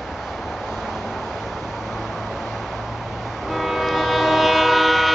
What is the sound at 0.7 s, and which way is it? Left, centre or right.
Vehicle, centre.